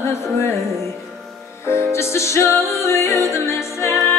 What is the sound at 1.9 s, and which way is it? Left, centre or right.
Music, left.